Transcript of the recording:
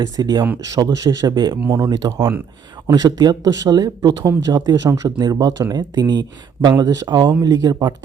Presidium সদস্য হিসেবে মনোনীত হন। 1973 সালে প্রথম জাতীয় সংসদ নির্বাচনে তিনি বাংলাদেশ আওয়ামী লীগের প্রার্থী।